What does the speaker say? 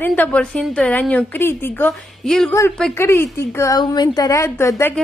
40% de daño crítico y el golpe crítico aumentará tu ataque.